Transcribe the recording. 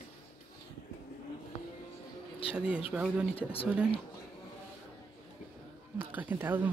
Cḥal yeɛjeb ɛawed wanita asulani. Qa kent ɛawed.